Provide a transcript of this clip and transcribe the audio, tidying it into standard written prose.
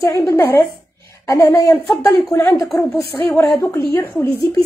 تاعي بالمهرس. أنا هنايا نفضل يكون عندك روبو صغيور هذوك اللي يرحوا les épices.